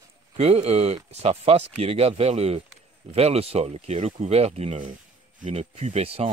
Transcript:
que sa face qui regarde vers le sol, qui est recouvert d'une pubescence.